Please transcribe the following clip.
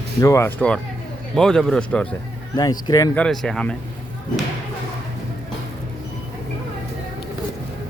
જો આ સ્ટોર બહુ જબરો સ્ટોર છે. જ્યાં સ્ક્રેન કરે છે સામે.